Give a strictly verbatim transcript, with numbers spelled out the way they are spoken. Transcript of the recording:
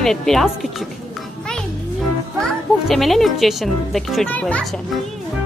Evet, biraz küçük. Hayır, büyük bak. Muhtemelen üç yaşındaki çocuklar için.